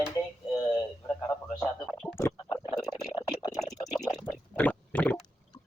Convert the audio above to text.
എന്റെ ഇവിടെ കടപ്പുണ്ട്, പക്ഷെ അത്.